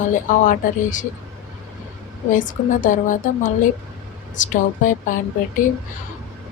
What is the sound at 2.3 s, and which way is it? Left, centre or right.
Speech, left.